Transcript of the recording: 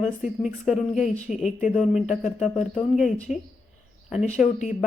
व्यवस्थित मिक्स करून घ्यायची, 1 ते 2 मिनटाकरता परतवून घ्यायची आणि शेवटी.